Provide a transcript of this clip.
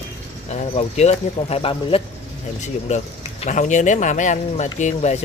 Bầu chứa ít nhất cũng phải 30 lít thì mình sử dụng được. Mà hầu như nếu mà mấy anh mà chuyên về.